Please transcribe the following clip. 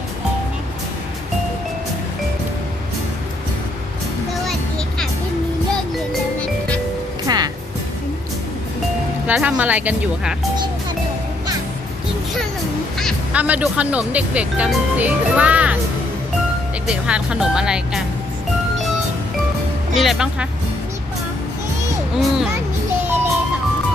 สวัสดีค่ะพี่นี้เลิกเรียนแล้วนะคะ ค่ะ แล้วทำอะไรกันอยู่คะ กินขนมค่ะกินขนมค่ะ เอามาดูขนมเด็กๆกันสิว่า เด็กๆทานขนมอะไรกัน มีอะไรบ้างคะ มีป๊อกกี้ อืม ก็มีเลเลสอง